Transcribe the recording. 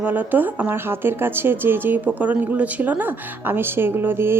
বলতো, আমার হাতের কাছে যে যে উপকরণগুলো ছিল না, আমি সেগুলো দিয়ে।